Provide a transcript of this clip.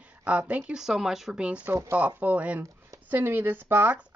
Thank you so much for being so thoughtful and sending me this box.